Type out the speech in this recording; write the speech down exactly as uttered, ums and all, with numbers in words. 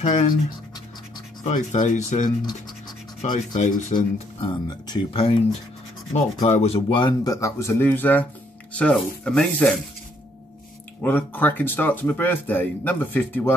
ten, five thousand, five thousand and two pound. Multiplier was a one, but that was a loser. So, amazing. What a cracking start to my birthday. Number fifty-one.